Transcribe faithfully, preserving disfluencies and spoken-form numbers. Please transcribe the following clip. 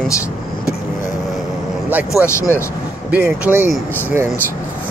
Like freshness, being clean, and.